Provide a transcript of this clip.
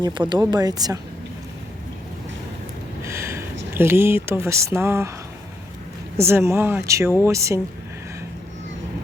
Подобається. Літо, весна, зима чи осінь.